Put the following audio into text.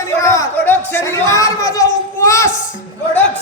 कडक कडक शनिवार. शनिवार माझा उपवास. कडक.